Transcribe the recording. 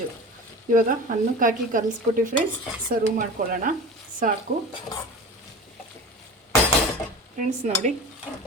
ಇವಾಗ ಅನ್ನಕ್ಕೆ ಹಾಕಿ ಕಲಿಸ್ಬಿಟ್ಟು friends, serve ಮಾಡ್ಕೊಳ್ಳೋಣ. ಸಾಕು ಫ್ರೆಂಡ್ಸ್, ನೋಡಿ.